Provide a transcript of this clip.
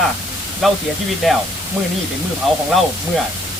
เราเสียชีวิตแล้ว มื้อนี้เป็นมื้อเผาของเราเมื่อ